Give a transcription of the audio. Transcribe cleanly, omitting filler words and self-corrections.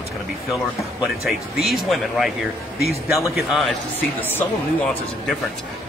It's going to be filler, but it takes these women right here, these delicate eyes, to see the subtle nuances and difference.